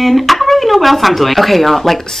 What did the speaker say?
I don't really know what else I'm doing. Okay, y'all, like